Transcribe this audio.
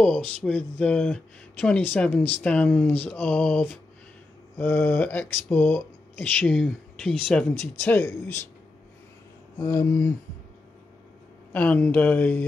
Course, with 27 stands of export issue T72s and a